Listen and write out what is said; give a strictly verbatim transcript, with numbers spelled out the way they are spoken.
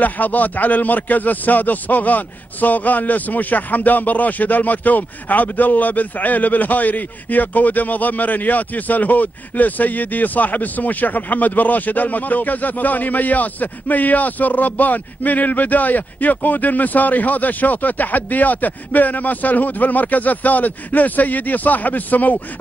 لحظات على المركز السادس صوغان، صوغان لاسمه الشيخ حمدان بن راشد المكتوم، عبد الله بن ثعيلب الهايري يقود مضمر. يأتي سلهود لسيدي صاحب السمو الشيخ محمد بن راشد المكتوم. المركز الثاني مياس، مياس الربان من البداية يقود المسار هذا الشوط وتحدياته، بينما سلهود في المركز الثالث لسيدي صاحب السمو.